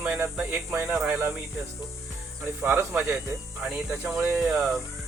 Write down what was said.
महिन्यातनं एक महिना राहायला आम्ही इथे असतो आणि फारच मजा येते आणि त्याच्यामुळे.